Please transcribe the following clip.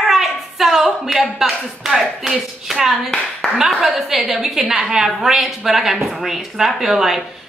Alright, so we are about to start this challenge. My brother said that we cannot have ranch, but I got me some ranch because I feel like